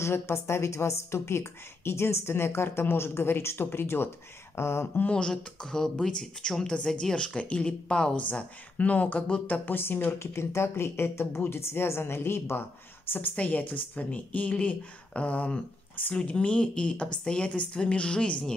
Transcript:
Поставить вас в тупик. Единственная карта может говорить, что придет. Может быть в чем-то задержка или пауза, но как будто по семерке пентаклей это будет связано либо с обстоятельствами или с людьми и обстоятельствами жизни.